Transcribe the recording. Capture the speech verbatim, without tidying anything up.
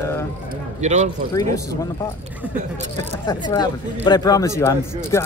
Uh, You know what I'm talking Three deuces, won the pot. That's what happened. But I promise you, I'm.